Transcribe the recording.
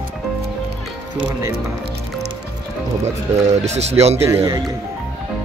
200 baht. Oh, but this is Liontin ya? Yeah.